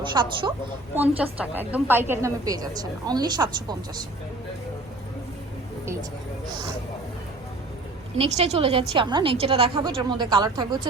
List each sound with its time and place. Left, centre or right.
0.0 s a woman's voice: centre
0.9 s a woman's voice: centre
8.2 s a woman's voice: right